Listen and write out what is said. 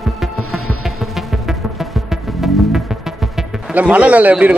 இல்லை மனநல எப்படி இருக்கும்?